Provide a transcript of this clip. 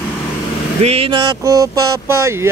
Di na ko papayag.